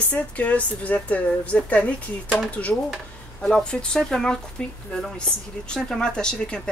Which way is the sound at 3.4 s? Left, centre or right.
Centre.